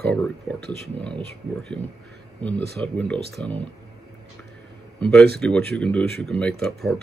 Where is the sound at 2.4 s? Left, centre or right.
Centre.